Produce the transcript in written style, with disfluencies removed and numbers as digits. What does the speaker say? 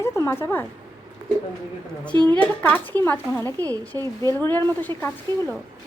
তো মাছ আবার চিংড়ি একটা কাচকি মাছ মনে হয় নাকি, সেই বেলঘরিয়ার মতো সেই কাচকিগুলো।